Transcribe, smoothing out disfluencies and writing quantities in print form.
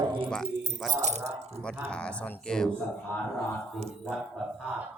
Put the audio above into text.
วัดผาซ่อนแก้ว สถาราคุณวัดประธาตุ